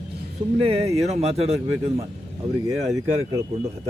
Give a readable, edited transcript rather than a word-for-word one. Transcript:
ಸುಮ್ಮನೆ ಏನೋ ಮಾತಾಡೋಕೆ ಬೇಕಂದ್ರೆ ಅವರಿಗೆ ಅಧಿಕಾರ ಕಳ್ಕೊಂಡು.